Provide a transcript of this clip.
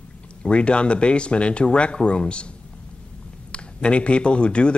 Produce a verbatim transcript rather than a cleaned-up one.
Redone the basement into rec rooms. Many people who do